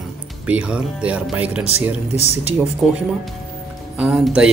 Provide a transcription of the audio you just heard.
Bihar. They are migrants here in this city of Kohima, and the